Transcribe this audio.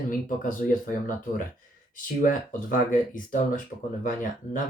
Min pokazuje twoją naturę, siłę, odwagę i zdolność pokonywania nawet